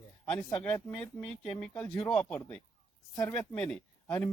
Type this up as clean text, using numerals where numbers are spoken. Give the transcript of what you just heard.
आणि सगळ्यात मेन मी chemical zero वापरतोय, सर्वात मेन आहे. आणि.